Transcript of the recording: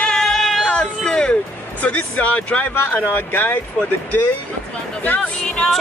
That's good. So this is our driver and our guide for the day. It's